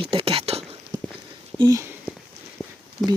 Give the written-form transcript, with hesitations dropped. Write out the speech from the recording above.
І таке то. І.